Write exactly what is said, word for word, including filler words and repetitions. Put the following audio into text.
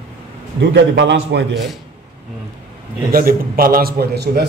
Do you get the balance point there? Mm. Yes. You get the balance point there. So let's